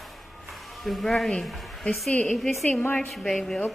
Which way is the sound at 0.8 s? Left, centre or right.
Centre.